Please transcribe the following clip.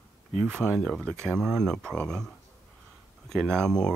Viewfinder of the camera, no problem. Okay, now more.